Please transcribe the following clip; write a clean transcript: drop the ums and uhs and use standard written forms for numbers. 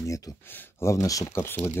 Нету. Главное, чтобы капсула.